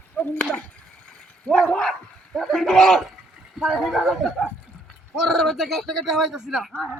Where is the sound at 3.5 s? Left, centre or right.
Centre.